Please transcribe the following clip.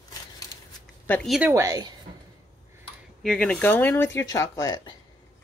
But either way, you're going to go in with your chocolate.